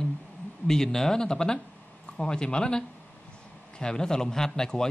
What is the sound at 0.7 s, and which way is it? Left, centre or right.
Speech, centre.